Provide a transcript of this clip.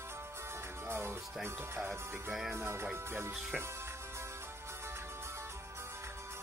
And now it's time to add the Guyana white belly shrimp.